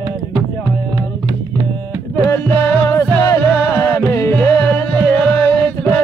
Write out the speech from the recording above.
بلغ سلامي للي ريت.